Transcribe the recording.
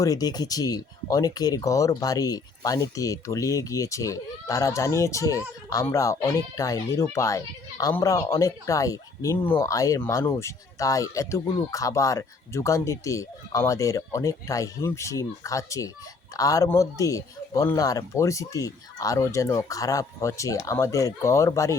করে দেখেছি অনেকের ঘর বাড়ি পানিতে তলিয়ে গিয়েছে। তারা জানিয়েছে, আমরা অনেকটাই নিরুপায়, আমরা অনেকটাই নিম্ন আয়ের মানুষ, তাই এতগুলো খাবার যোগান দিতে আমাদের অনেকটাই হিমশিম খাচ্ছে। তার মধ্যে বন্যার পরিস্থিতি আরও যেন খারাপ হচ্ছে। আমাদের ঘর বাড়ি।